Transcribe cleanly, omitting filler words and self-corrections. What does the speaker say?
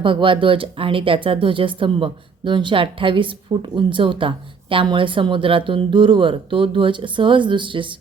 भगवा ध्वज आणि त्याचा ध्वजस्तंभ 228 फूट उंच होता. त्यामुळे समुद्रातून दूरवर तो ध्वज सहज दृष्टीस.